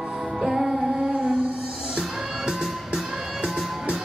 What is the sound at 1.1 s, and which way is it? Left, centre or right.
Music, right.